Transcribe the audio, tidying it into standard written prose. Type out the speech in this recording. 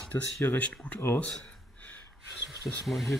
Sieht das hier recht gut aus. Ich versuche das mal hier.